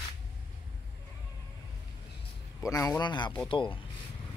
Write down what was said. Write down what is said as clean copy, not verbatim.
Mbok nang kono nah foto.